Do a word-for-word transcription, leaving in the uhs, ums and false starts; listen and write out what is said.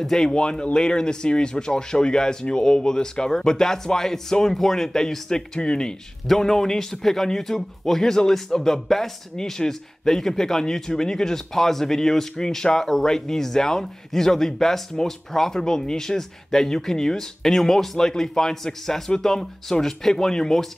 day one later in the series, which I'll show you guys and you all will discover. But that's why it's so important that you stick to your niche. Don't know a niche to pick on YouTube? Well, here's a list of the best niches that you can pick on YouTube, and you can just pause the video, screenshot, or write these down. These are the best, most profitable niches that you can use, and you'll most likely find success with them. So just pick one you're most